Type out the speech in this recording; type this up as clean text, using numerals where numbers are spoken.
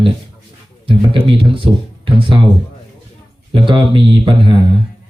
แหละ นะมันก็มีทั้งสุขทั้งเศร้า แล้วก็มีปัญหา